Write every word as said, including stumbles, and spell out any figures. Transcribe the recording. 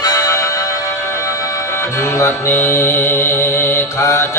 บัดนี้ข้า